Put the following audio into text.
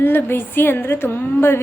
Busy ಅಂದರೆ ತುಂಬ.